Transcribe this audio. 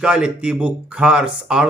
İşgal ettiği bu Kars,